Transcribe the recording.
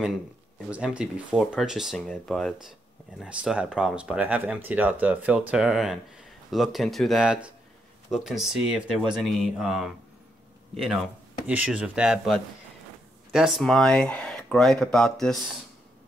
It was empty before purchasing it, and I still had problems, but I have emptied out the filter and looked into that, looked and see if there was any issues with that. But that's my gripe about this.